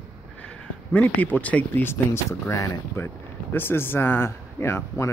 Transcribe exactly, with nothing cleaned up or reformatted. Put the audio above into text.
Many people take these things for granted, but this is, uh, you know, one of